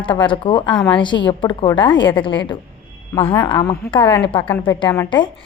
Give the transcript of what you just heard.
అంతవరకు ఆ మనిషి ఎప్పుడు కూడా ఎదగలేడు. అహంకారాన్ని పక్కన పెట్టామంటే.